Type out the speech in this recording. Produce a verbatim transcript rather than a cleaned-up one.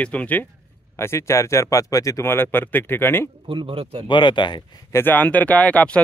तुमची अशी चार चार पाच पाचची तुम्हाला प्रत्येक ठिकाणी फुल भरत चालली. भरत आहे. त्याचं अंतर काय आहे कापसा?